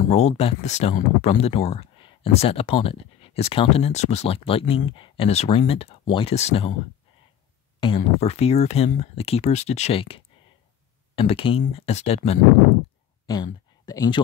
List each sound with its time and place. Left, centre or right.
0.0 s speech: centre
7.8 s speech: centre